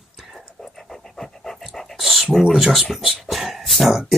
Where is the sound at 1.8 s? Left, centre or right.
Centre.